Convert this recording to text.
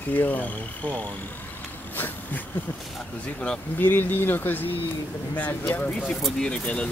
Io Siamo in fondo. Ah, così però. Un birillino così per In mezzo. Qui si può dire che è la